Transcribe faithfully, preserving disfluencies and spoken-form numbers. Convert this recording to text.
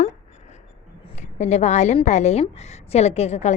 ഇതിന്റെ വാലും തലയും ചിളക്കിയൊക്കെ കളഞ്ഞ്.